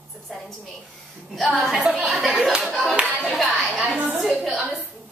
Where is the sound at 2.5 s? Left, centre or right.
Centre.